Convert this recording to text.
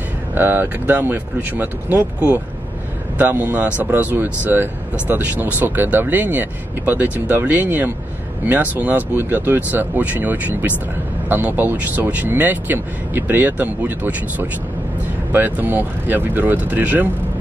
Когда мы включим эту кнопку, там у нас образуется достаточно высокое давление, и под этим давлением мясо у нас будет готовиться очень-очень быстро. Оно получится очень мягким и при этом будет очень сочным. Поэтому я выберу этот режим.